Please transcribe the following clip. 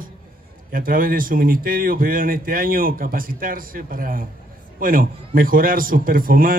Que a través de su ministerio pudieron este año capacitarse para, bueno, mejorar sus performances.